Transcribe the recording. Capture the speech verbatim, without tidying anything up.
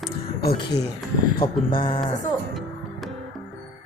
โอเค ขอบคุณมาก สู้ๆ